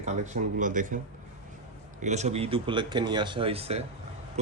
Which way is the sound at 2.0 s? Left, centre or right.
Right.